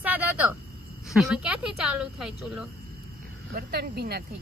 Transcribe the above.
વરસાદ હતો એમાં ક્યાંથી ચાલુ થાય ચૂલો? બર્તન ભીના થઈ.